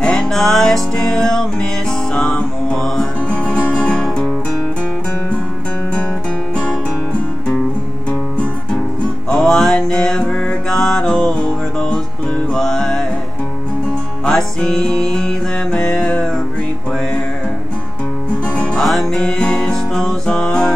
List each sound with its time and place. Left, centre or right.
0.0 s music: centre
6.5 s music: centre
9.3 s music: centre
14.2 s music: centre
18.3 s music: centre
18.8 s music: centre